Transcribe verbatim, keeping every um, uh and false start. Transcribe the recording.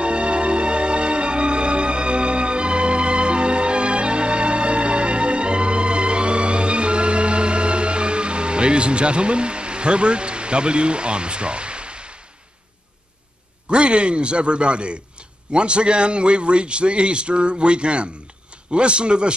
Ladies and gentlemen, Herbert W. Armstrong. Greetings, everybody. Once again, we've reached the Easter weekend. Listen to the